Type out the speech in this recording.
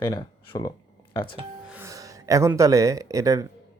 তাই না? 16। আচ্ছা, এখন তাহলে এটার